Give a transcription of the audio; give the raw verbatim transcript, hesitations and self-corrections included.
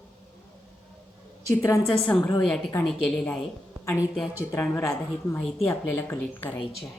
चित्रांचा संग्रह या ठिकाणी केलेला आहे आणि त्या चित्रांवर आधारित माहिती आपल्याला कलेक्ट करायची आहे.